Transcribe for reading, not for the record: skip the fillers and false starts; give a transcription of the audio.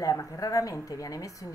Che raramente viene messo in